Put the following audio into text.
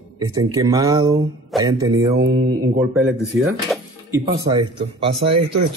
Estén quemados, hayan tenido un golpe de electricidad. Y pasa esto, pasa esto.